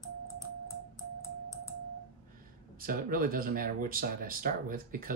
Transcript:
So it really doesn't matter which side I start with because